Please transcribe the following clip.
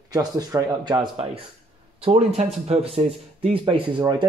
just a straight up jazz bass. To all intents and purposes, these basses are identical.